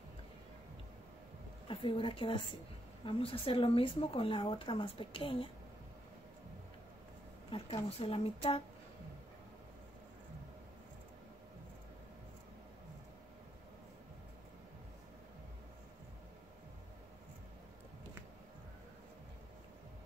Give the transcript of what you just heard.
La figura queda así. Vamos a hacer lo mismo con la otra más pequeña. Marcamos en la mitad.